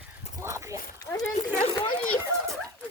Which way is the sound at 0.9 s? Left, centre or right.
Left.